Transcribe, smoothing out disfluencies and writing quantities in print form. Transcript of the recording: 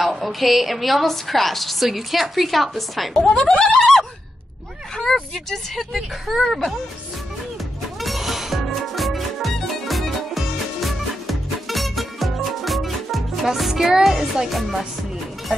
Out, okay? And we almost crashed, so you can't freak out this time. Curb! You just hit the curb! Mascara is like a must need.